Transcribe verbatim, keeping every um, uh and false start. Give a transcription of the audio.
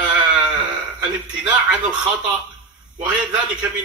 والامتناع عن الخطأ وغير ذلك من.